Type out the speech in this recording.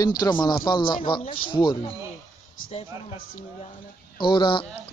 Dentro, ma la palla va fuori. Stefano Massimiliano. Ora.